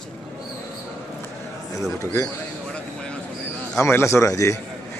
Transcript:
இந்த போட்டிருக்கு. ஆமாம், எல்லாம் சொல்கிறேன் அஜய்.